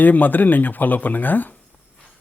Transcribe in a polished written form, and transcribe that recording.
இதே மாதிரி நீங்கள் ஃபாலோ பண்ணுங்கள்.